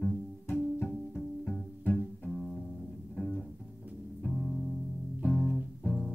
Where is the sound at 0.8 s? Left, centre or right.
Left.